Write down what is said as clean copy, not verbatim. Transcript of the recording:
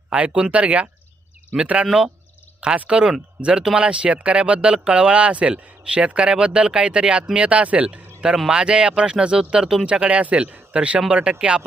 ऐकून तर घ्या. मित्रांनो, खास करून जर तुम्हाला शेतकऱ्याबद्दल कळवळा असेल, शेतकऱ्याबद्दल काहीतरी आत्मीयता असेल, तर माझ्या या प्रश्नाचं उत्तर तुमच्याकडे असेल तर 100% आपण.